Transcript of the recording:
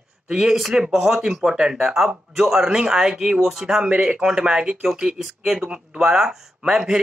तो ये इसलिए बहुत इंपॉर्टेंट है। अब जो अर्निंग आएगी वो सीधा मेरे अकाउंट में आएगी, क्योंकि इसके द्वारा मैं